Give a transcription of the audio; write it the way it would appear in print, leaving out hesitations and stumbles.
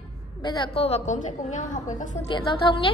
Bây giờ cô và Cốm sẽ cùng nhau học về các phương tiện giao thông nhé.